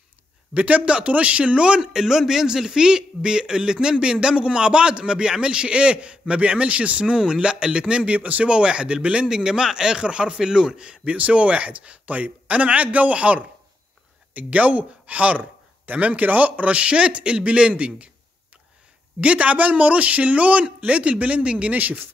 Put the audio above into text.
بتبدا ترش اللون، اللون بينزل فيه، الاتنين بيندمجوا مع بعض، ما بيعملش إيه؟ ما بيعملش سنون، لا الاتنين بيبقوا سوا واحد. ال blending مع آخر حرف اللون بيبقوا سوا واحد. طيب أنا معاك الجو حر، الجو حر، تمام كده اهو، رشيت ال blending، جيت عبال ما ارش اللون لقيت ال blending نشف.